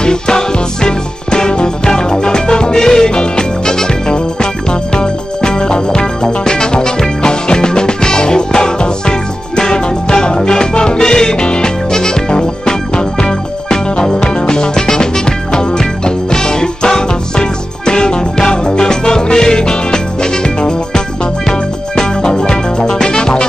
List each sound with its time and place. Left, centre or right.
0.0 s music: centre